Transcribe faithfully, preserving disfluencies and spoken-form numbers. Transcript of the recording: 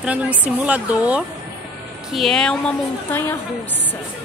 Entrando no simulador, que é uma montanha russa.